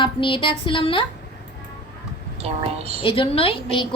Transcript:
মাপ নিয়ে এটা আঁকছিলাম না? জি মিস। এজন্যই এই।